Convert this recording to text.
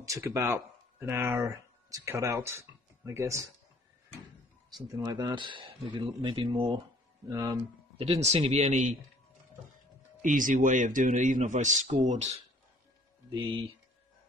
Took about an hour to cut out, I guess, something like that, maybe more. There didn't seem to be any easy way of doing it, even if I scored the